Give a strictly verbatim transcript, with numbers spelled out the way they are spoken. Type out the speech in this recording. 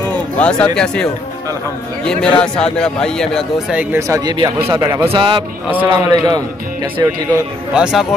वाह साहब, कैसे हो? ये मेरा साथ मेरा भाई है, मेरा दोस्त है एक मेरे साथ, ये भी हाफिज साहब बैठा। हाफिज साहब, अस्सलाम वालेकुम, कैसे हो? ठीक हो? वाह साहब।